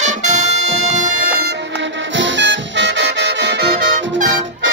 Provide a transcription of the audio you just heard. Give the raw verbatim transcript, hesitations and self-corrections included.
(no speech)